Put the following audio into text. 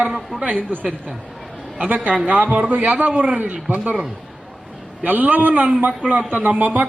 ಕೂಡ ಹಿಂದೆ ಸರಿತಾನೆ. ಅದಕ್ಕೆ ಹಂಗಾಗಬಾರ್ದು. ಯಾವ್ದೋ ಊರಲ್ಲಿ ಇಲ್ಲಿ ಬಂದರು ಎಲ್ಲವೂ ನನ್ನ ಮಕ್ಕಳು ಅಂತ ನಮ್ಮ.